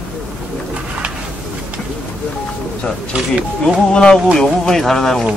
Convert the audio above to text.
자, 저기 요 부분하고 요 부분이 다르다는 거.